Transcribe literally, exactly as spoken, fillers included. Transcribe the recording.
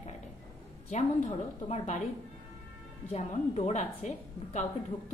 কার্ডে। যেমন ধরো, তোমার বাড়ির যেমন ডোর আছে, কাউকে ঢুকতে।